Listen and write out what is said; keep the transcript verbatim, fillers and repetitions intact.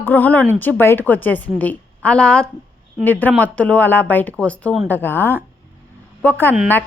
గృహలో నుంచి బయటకు వచ్చేసింది. అలా నిద్రమత్తులో అలా బయటకు వస్తూ ఉండగా ఒక నక్క.